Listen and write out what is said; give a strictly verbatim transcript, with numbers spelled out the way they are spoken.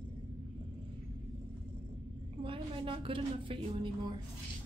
Why am I not good enough for you anymore?